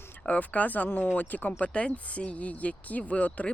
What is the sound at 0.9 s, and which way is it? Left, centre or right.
Speech, left.